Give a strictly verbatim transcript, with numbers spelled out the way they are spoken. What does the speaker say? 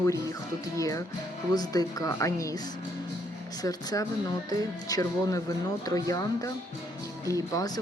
Горіх тут є, гвоздика, аніс, серцеві ноти, червоне вино, троянда і базова.